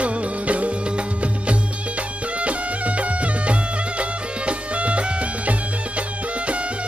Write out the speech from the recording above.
बोलो।